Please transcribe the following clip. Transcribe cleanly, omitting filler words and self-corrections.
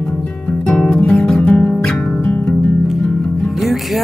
You can.